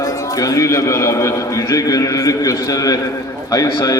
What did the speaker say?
Gönlüyle beraber yüce gönüllülük göstererek hayır sahibi.